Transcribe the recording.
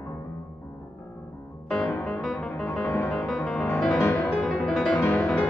(no speech)